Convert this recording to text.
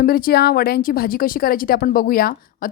कोथिंबीरच्या वड्यांची भाजी कशी करायची ते आपण बघूया.